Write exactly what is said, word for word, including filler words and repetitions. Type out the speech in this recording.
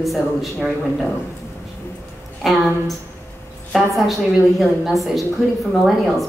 This evolutionary window. And that's actually a really healing message, including for millennials.